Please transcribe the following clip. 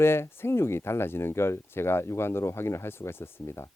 생육이 달라지는 걸 제가 육안으로 확인을 할 수가 있었습니다.